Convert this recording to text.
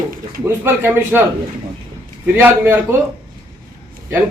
Municipal commissioner ఫిర్యాదు మేరకు.